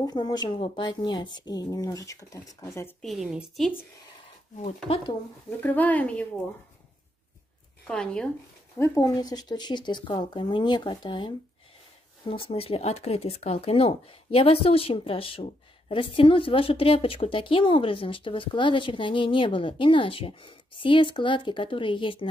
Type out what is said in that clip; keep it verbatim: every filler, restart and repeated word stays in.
Мы можем его поднять и немножечко, так сказать, переместить. Вот, потом закрываем его тканью. Вы помните, что чистой скалкой мы не катаем, ну, в смысле открытой скалкой. Но я вас очень прошу растянуть вашу тряпочку таким образом, чтобы складочек на ней не было. Иначе все складки, которые есть на